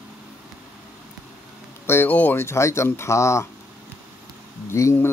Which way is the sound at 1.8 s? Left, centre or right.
Left.